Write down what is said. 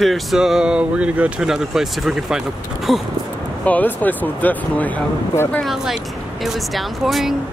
Here, so we're going to go to another place, see if we can find them. Oh, this place will definitely have them. But remember how it was downpouring?